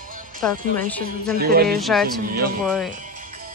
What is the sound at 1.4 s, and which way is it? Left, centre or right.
Speech, right.